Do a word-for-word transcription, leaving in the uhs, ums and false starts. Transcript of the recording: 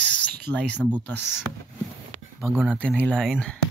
Slice na butas bago natin hilain.